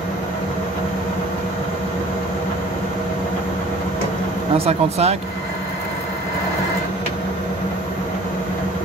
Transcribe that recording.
1,55.